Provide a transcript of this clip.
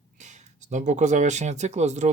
З одного боку завершення циклу, з другого.